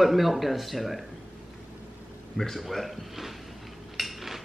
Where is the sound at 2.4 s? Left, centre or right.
Left.